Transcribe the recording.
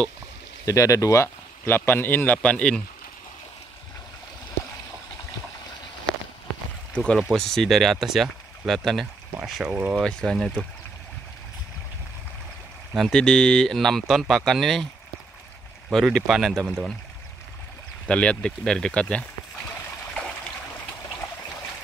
Jadi ada dua, 8 in, 8 in. Itu kalau posisi dari atas ya, kelihatan ya. Masya Allah ikannya itu. Nanti di 6 ton pakan ini baru dipanen teman-teman. Kita lihat dari dekat ya.